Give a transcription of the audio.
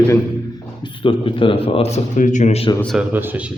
Evin 3-4 bir tərəfi açıqdır, gün işığı sərbəst şəkildə.